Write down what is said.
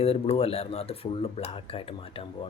ഇതൊരു ബ്ലൂ അല്ലായിരുന്നു, അത് ഫുള്ള് ബ്ലാക്കായിട്ട് മാറ്റാൻ പോവാണ്.